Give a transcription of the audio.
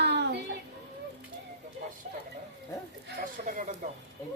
500 টাকা না? হ্যাঁ? 500 টাকাটার দাম।